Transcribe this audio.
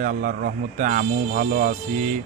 আল্লাহর রহমতে আমিও ভালো আছি।